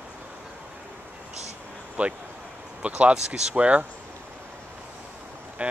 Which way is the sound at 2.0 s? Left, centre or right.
Right.